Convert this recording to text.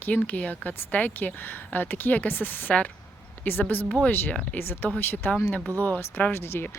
Інки, як ацтеки, такі як СССР. Із-за безбожжя, із-за того, що там не було справді.